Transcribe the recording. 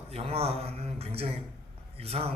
영화는 굉장히 유사한.